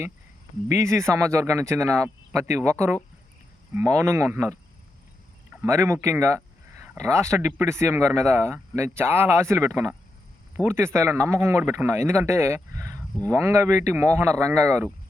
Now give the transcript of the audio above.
BC సమాజ వర్గానికి చెందిన ప్రతి ఒక్కరూ మౌనంగా ఉంటున్నారు. మరీ ముఖ్యంగా రాష్ట్ర డిప్యూటీ సీఎం గారి మీద నేను చాలా ఆశలు పెట్టుకున్నా, పూర్తి స్థాయిలో నమ్మకం కూడా పెట్టుకున్నా. ఎందుకంటే వంగవీటి మోహన రంగా గారు.